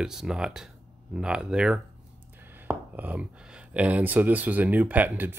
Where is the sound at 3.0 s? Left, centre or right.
Centre.